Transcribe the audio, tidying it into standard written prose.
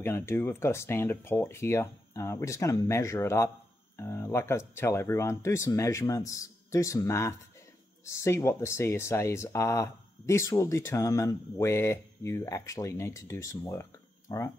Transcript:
We're going to do, we've got a standard port here. We're just going to measure it up. Like I tell everyone, do some measurements, do some math, see what the CSAs are. This will determine where you actually need to do some work. All right.